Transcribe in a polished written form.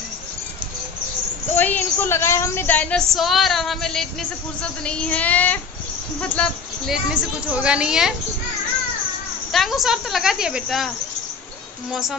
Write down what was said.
तो वही इनको लगाया हमने डायनासोर, और हमें लेटने से फुर्सत नहीं है, मतलब लेटने से कुछ होगा नहीं है। टांगू सर तो लगा दिया बेटा। मौसम।